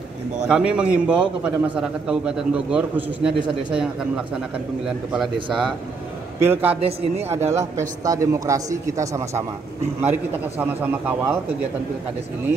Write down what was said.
Kami menghimbau kepada masyarakat Kabupaten Bogor, khususnya desa-desa yang akan melaksanakan pemilihan kepala desa. Pilkades ini adalah pesta demokrasi kita sama-sama. Mari kita sama-sama kawal kegiatan Pilkades ini.